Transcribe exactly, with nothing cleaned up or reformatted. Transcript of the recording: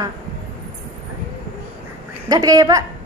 గట్టిగా చెప్పా.